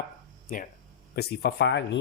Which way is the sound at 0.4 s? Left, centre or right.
Left.